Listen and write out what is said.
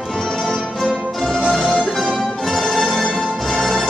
(no speech)